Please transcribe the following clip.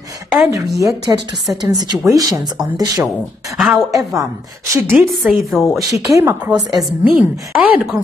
and reacted to certain situations on the show. However, she did say though she came across as mean and